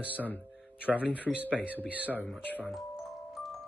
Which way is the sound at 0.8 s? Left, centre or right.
Right.